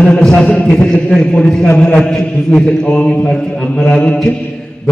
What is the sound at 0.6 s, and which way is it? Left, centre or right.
Speech, left.